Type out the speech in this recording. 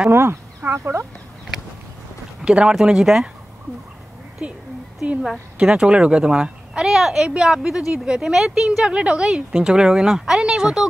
ना? हाँ फोड़ो। कितना बार तूने जीता है? 3 बार। कितना चॉकलेट हो गया तुम्हारा? अरे एक भी आप भी तो जीत गए थे, मेरे 3 चॉकलेट हो गई। 3 चॉकलेट हो गई ना? अरे नहीं वो तो।